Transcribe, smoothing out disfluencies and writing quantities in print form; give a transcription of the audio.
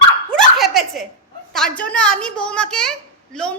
পুরো খেপেছে। তার জন্য আমি বৌমাকে লোম।